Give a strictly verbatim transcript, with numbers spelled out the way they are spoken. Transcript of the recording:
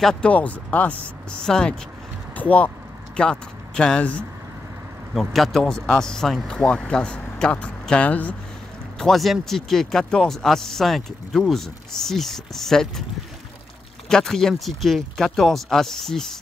quatorze, As, cinq, trois, quatre, quinze. Donc quatorze, As, cinq, trois, quatre, quinze. Troisième ticket, quatorze, As, cinq, douze, six, sept. Quatrième ticket, quatorze, As, six,